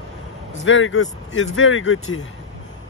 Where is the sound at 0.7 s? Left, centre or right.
Left.